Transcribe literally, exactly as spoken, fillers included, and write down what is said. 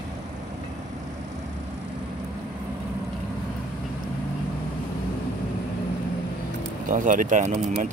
Entonces ahorita en un momento.